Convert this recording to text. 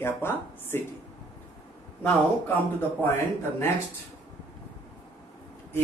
Capacity. Now come to the point, the next.